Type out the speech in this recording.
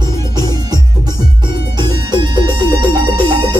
(no speech)